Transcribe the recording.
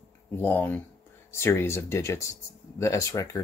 long series of digits. The S record.